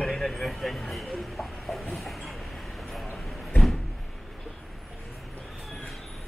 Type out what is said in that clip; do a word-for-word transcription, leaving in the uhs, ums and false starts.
在里面选。